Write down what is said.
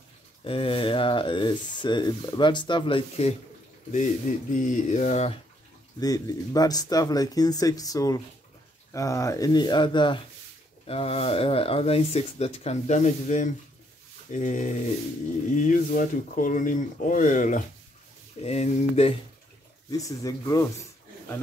bad stuff like the bad stuff like insects or any other insects that can damage them. You use what we call neem oil, and this is the growth.